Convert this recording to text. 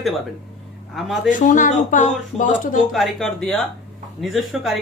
পারবেন। আমাদের সোনা, রূপা, সুদক্ষ কারিগর দিয়া, নিজস্ব।